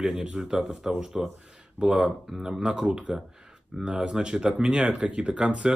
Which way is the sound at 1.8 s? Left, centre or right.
Right.